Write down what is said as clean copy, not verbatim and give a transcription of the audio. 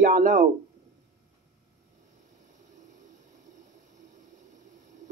Y'all know.